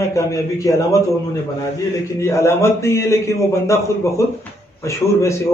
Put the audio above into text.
कामयाबी की अलामत उन्होंने बना दी, लेकिन ये अलामत नहीं है, लेकिन वो बंदा खुद ब खुद मशहूर वैसे।